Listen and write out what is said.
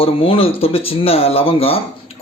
ஒரு 3 துண்டு சின்ன லவங்கம்,